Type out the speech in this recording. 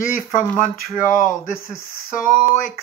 From Montreal. This is so